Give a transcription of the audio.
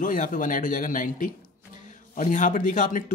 यहाँ पे 1 ऐड हो जाएगा 90। और यहाँ पर देखा आपने।